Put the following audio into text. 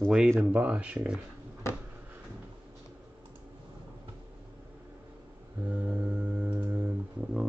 Wade and Bosh here. I don't know.